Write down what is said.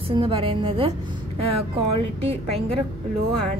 എന്ന് പറയുന്നത് ക്വാളിറ്റി ഭയങ്കര ലോ ആണ്.